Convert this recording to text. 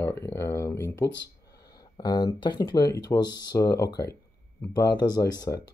inputs, and technically it was okay. But as I said,